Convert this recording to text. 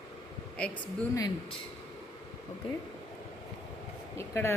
Exponent. Okay, ఇక్కడ.